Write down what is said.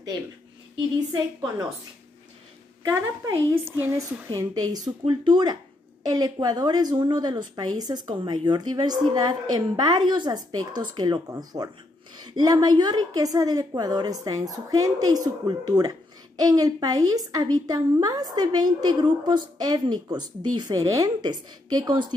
Tema. Y dice, conoce. Cada país tiene su gente y su cultura. El Ecuador es uno de los países con mayor diversidad en varios aspectos que lo conforman. La mayor riqueza del Ecuador está en su gente y su cultura. En el país habitan más de 20 grupos étnicos diferentes que constituyen